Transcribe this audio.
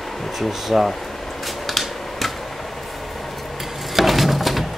Which is